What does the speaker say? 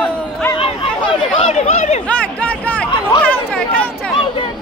Guard, guard, guard. Come on, counter, counter.